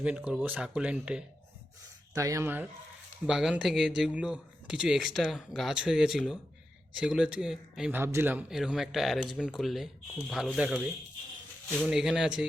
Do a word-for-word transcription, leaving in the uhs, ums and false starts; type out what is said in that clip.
করব সাকুলেন্টে। তাই আমার বাগান থেকে যেগুলো কিছু এক্সট্রা গাছ হয়ে গেছিলো, সেগুলোতে আমি ভাবছিলাম এরকম একটা অ্যারেঞ্জমেন্ট করলে খুব ভালো দেখাবে। এবং এখানে আছে।